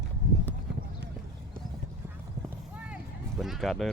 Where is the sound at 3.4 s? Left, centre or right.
Centre.